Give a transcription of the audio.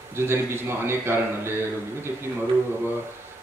जुन चाहिँ बिचमा अनेक कारणहरूले रोकिएको त्यो फिल्महरू अब।